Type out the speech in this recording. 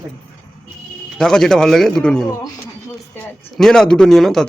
দেখো যেটা ভালো লাগে দুটো নিয়ে নাও। বুঝতে পারছি। নিয়ে নাও, দুটো নিয়ে নাও।